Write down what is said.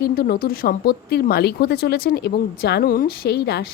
কিন্তু নতুন সম্পত্তির মালিক হতে চলেছেন এবং জানুন সেই রাশি।